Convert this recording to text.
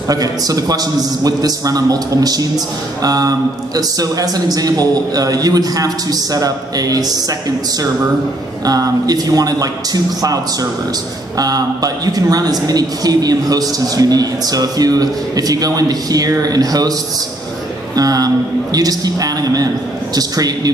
Okay, so the question is, would this run on multiple machines? So as an example, you would have to set up a second server if you wanted like two cloud servers. But you can run as many KVM hosts as you need. So if you go into here and hosts, you just keep adding them in. Just create new